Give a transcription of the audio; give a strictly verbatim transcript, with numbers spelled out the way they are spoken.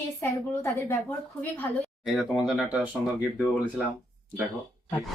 এই স্যারগুলো তাদের ব্যবহার খুবই ভালো। এই যে তোমার জন্য একটা সুন্দর গিফট দেবো বলেছিলাম, দেখো।